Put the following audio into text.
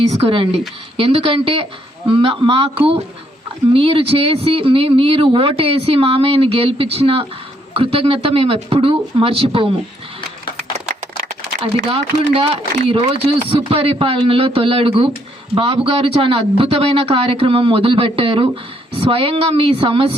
తీసుకురండి. ఎందుకంటే మాకు మీరు చేసి మీరు ఓటేసి మామయ్యని గెలిపించిన కృతజ్ఞత మేము ఎప్పుడూ మర్చిపోము. అది కాకుండా ఈరోజు సుపరిపాలనలో తొలడుగు బాబు గారు చాలా అద్భుతమైన కార్యక్రమం మొదలుపెట్టారు. స్వయంగా మీ సమస్య.